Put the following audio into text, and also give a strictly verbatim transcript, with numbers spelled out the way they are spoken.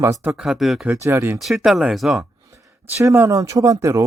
마스터카드 결제 할인 칠 달러에서 칠만 원 초반대로.